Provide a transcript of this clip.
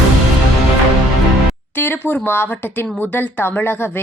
திருப்பூர் மாவட்டத்தின் முதல் தமிழக